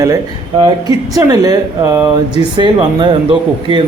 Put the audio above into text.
കിച്ചണിൽ ജിസേൽ വന്ന് എന്തോ കുക്ക്.